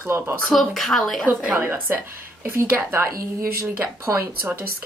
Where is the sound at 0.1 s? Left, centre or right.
Right.